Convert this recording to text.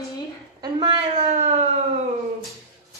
And Milo.